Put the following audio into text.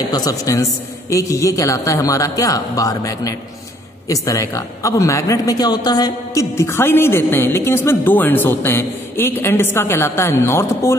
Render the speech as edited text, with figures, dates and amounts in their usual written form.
का सब्सटेंस, एक ये कहलाता है हमारा क्या, बार मैग्नेट, इस तरह का। अब मैग्नेट में क्या होता है कि दिखाई नहीं देते हैं, लेकिन इसमें दो एंड्स होते हैं। एक एंड इसका कहलाता है नॉर्थ पोल।